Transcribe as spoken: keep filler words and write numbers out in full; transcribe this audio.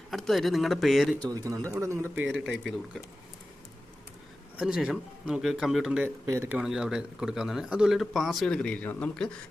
അടുത്തതായിട്ട് നിങ്ങളുടെ പേര് ചോദിക്കുന്നുണ്ട്. അവിടെ നിങ്ങളുടെ പേര് ടൈപ്പ് ചെയ്ത് കൊടുക്കുക. അതിനുശേഷം നമുക്ക് കമ്പ്യൂട്ടറിന്റെ പേരൊക്കെ വേണമെങ്കിൽ അവിടെ കൊടുക്കാവുന്നതാണ്. അതുപോലെ ഒരു പാസ്വേഡ് ക്രിയേറ്റ് ചെയ്യണം നമുക്ക്.